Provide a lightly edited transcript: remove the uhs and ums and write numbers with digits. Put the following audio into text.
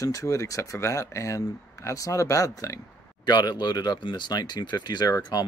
To it except for that, and that's not a bad thing. Got it loaded up in this 1950s Aerocom